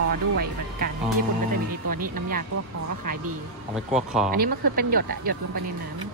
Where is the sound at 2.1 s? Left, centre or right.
Right.